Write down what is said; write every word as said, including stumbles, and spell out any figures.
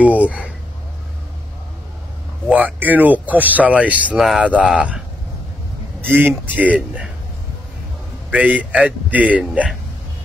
Waa inuu ku salaysnaadaa diinteenna, bay'addeenna.